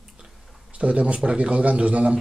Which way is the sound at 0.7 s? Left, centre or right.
Right.